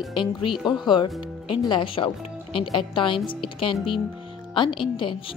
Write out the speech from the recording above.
angry or hurt and lash out, and at times it can be unintentional.